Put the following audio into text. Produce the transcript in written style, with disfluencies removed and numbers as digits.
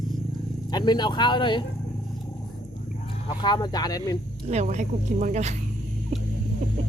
แอดมินเอาข้าวให้หน่อย เอาข้าวมาจานแอดมิน เหลือไว้ให้กูกินมันก็ได้